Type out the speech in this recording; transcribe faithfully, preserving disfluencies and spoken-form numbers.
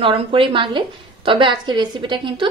নরম করেই মাখলে তবে আজকের রেসিপিটা কিন্তু।